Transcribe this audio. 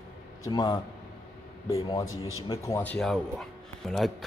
这马袂满钱的想欲看车有无？我们来。